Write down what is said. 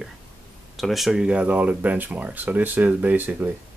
So let's show you guys all the benchmarks. So this is basically